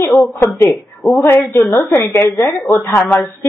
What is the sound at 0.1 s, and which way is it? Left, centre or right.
Speech, centre.